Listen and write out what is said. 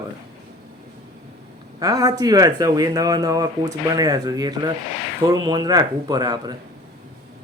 હા, સાચી વાત છે. એ નવા નવા કોચ બન્યા છે એટલે થોડું મૌન રાખવું પડે આપડે.